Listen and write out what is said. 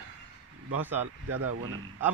बहुत साल ज़्यादा हुआ ना। आप।